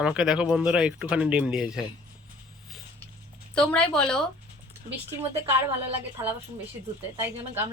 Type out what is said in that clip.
আমাকে দেখো বন্ধুরা, একটুখানি ডিম দিয়েছে। তোমরাই বলো বৃষ্টির মধ্যে কার ভালো লাগে থালা বাসন বেশি ধুতে, তাই জন্য গামলা।